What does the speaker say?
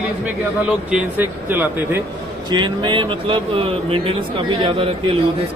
इसमें क्या था, लोग चेन से चलाते थे। चेन में मतलब मेंटेनेंस काफ़ी ज़्यादा रहती है, लूजनेस।